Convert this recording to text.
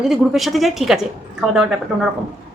যদি গ্রুপের সাথে যাই ঠিক আছে, খাওয়া দাওয়ার ব্যাপারটা অন্যরকম।